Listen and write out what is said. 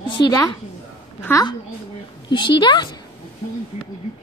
You see that? Huh? You see that?